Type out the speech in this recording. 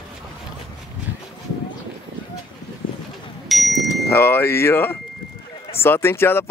Aí, ó. Só tenteada.